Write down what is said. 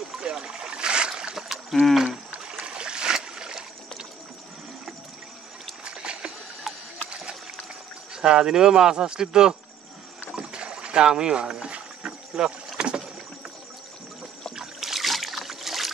সারাদিন মাছ আসলি তো কামই হওয়া যায়।